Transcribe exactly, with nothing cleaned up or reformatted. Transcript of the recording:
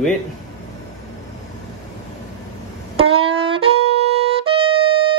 It.